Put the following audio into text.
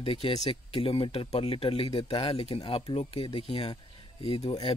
देखिए ऐसे किलोमीटर पर लीटर लिख देता है, लेकिन आप लोग के देखिए यहाँ ये जो